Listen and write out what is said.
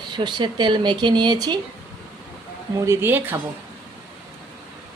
সর্ষের তেল মেখে নিয়েছি, মুড়ি দিয়ে খাবো।